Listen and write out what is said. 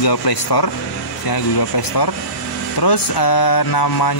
Google Play Store, ya, Google Play Store. Terus namanya.